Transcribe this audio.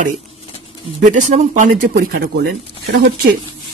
বেটেসন এবং পানের যে পরীক্ষাটা করলেন সেটা হচ্ছে